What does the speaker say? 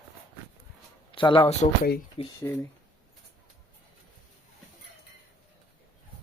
चला, असो, काही विषय नाही.